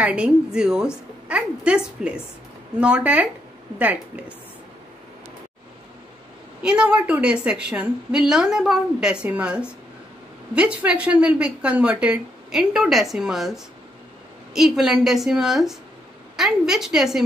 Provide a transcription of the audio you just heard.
Adding zeros at this place, not at that place. In our today's section, we learn about decimals, which fraction will be converted into decimals, equivalent decimals, and which decimal.